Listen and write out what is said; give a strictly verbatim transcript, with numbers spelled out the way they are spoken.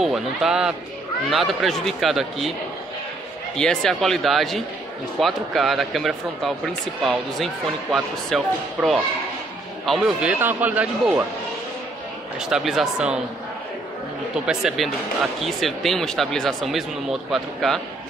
Não tá nada prejudicado aqui. E essa é a qualidade em quatro K da câmera frontal principal do Zenfone quatro Selfie Pro. Ao meu ver, tá uma qualidade boa. A estabilização, não tô percebendo aqui se ele tem uma estabilização mesmo no modo quatro K.